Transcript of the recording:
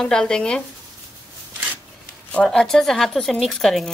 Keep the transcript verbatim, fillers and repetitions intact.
डाल देंगे और अच्छे से हाथों से मिक्स करेंगे।